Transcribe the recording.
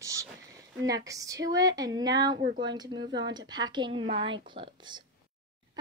Next to it, and now we're going to move on to packing my clothes.